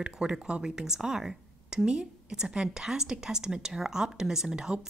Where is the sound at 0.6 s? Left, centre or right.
Centre.